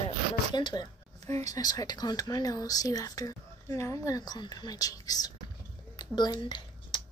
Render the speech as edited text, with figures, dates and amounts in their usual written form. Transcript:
Let's get into it. First, I start to contour my nose. See you after. Now I'm gonna contour my cheeks. Blend.